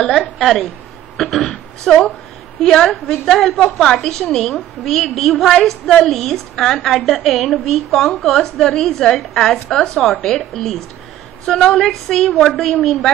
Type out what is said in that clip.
Array. So here with the help of partitioning we divide the list and at the end we concourse the result as a sorted list. So now let's see what do you mean by